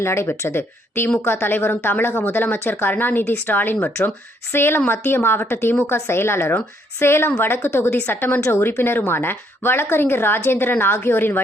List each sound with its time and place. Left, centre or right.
0.0 s a woman's voice: left